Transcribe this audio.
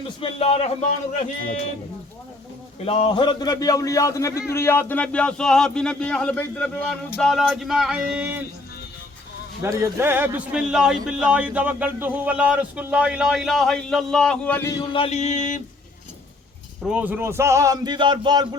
بسم الله الرحمن الرحيم. إلى حضرة نبي أولياء نبي ذريات نبي أصحاب نبي أهل بيت نبي وان تعالى أجمعين. درجة بسم الله بالله توكلته ولا رزق الله لا إله إلا الله ولي العليم. روز روسام دیدار بال.